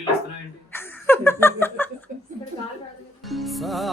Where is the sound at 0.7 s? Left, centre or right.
Centre.